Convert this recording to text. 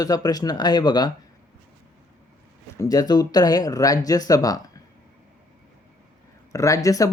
प्रश्न आहे बघा, ज्याचं उत्तर आहे राज्यसभा. राज्यसभा.